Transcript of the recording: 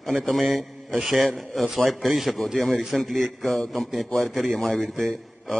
અને તમે share swipe કરી શકો, જે અમે રિસન્ટલી એક કંપની એક્વાયર કરી, એમાં એવી રીતે.